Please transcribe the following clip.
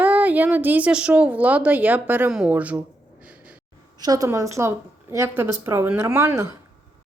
Я надіюся, що Влада я переможу. Що там, Владислав, як тебе справи? Нормально?